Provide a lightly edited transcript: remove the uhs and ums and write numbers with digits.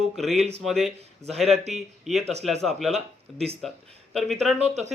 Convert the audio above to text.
रील्समध्ये जाहिराती येत असल्याचं आपल्याला दिसतात. तर मित्रांनो, तसे.